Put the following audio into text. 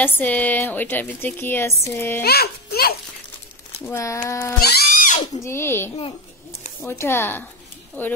আছে ওইটার ভিতরে কি আছে? ওয়াও, জি ওইটা।